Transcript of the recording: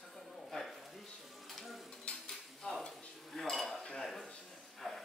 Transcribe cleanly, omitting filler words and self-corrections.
はい。マレーシアのハラルのお店って今はしてないです。はい。